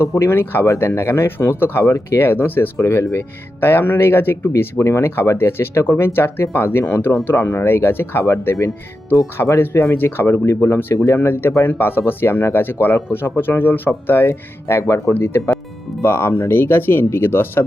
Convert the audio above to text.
পরিমাণে খাবার দেন না কেন, এই সমস্ত খাবার খেয়ে একদম শেষ করে ফেলবে। তাই আপনারা এই গাছে একটু বেশি পরিমাণে খাবার দেওয়ার চেষ্টা করবেন। 4 থেকে 5 দিন অন্তর অন্তর আপনারা এই গাছে খাবার দেবেন। তো খাবার হিসেবে আমি যে খাবারগুলি বললাম সেগুলি আপনারা দিতে পারেন। পাশাপাশি আপনার কাছে কলার খোসা পচানো জল সপ্তাহে একবার করে দিতে পারেন, বা আপনার এই গাছে NPK 10।